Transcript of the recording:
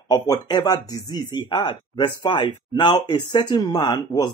of whatever disease he had. Verse 5, now a certain man was